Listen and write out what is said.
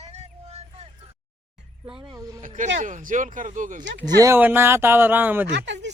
नाही बाई, कर जेवण, जेवण करा दोघं बी. जेवण नाही, आता आला रानामध्ये.